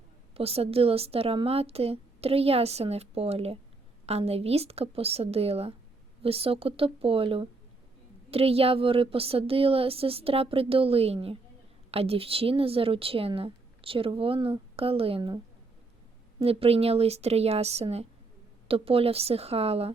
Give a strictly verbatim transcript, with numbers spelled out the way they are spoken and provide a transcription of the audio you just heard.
Посадила стара мати три ясени в полі, а невістка посадила високу тополю. Три явори посадила сестра при долині, а дівчина заручена червону калину. Не прийнялись три ясени, тополя всихала.